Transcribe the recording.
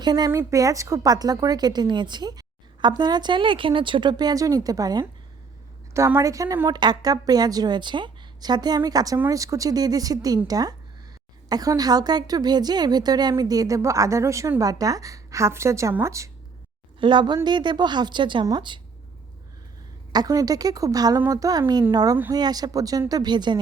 এখানে আমি পেঁয়াজ খুব পাতলা করে কেটে নিয়েছি, আপনারা চাইলে এখানে ছোট পেঁয়াজও নিতে পারেন। তো আমার এখানে মোট 1 কাপ পেঁয়াজ রয়েছে, সাথে আমি কাঁচামরিচ কুচি দিয়ে দিচ্ছি 3টা। এখন হালকা একটু ভেজে এর ভেতরে আমি দিয়ে দেব আদা রসুন বাটা হাফ চা চামচ, লবণ দিয়ে দেব হাফ চা চামচ। এখন এটাকে খুব ভালো মতো আমি নরম হয়ে আসা পর্যন্ত ভেজে নেব।